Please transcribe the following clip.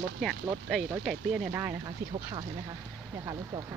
รถเนี่ยรถไก่เตี้ยเนี่ยได้นะคะ สีขาวๆเห็นไหมคะเนี่ยค่ะรถสีขาว